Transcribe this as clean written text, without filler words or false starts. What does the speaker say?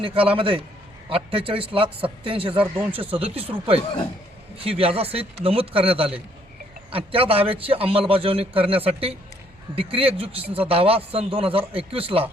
निकालामध्ये 48,87,237 रुपये ही व्याजासहित नमूद करण्यात आले आणि त्या दाव्याची अंमलबजावणी करण्यासाठी डिक्री एक्झिक्युशनचा दावा सन 2021ला.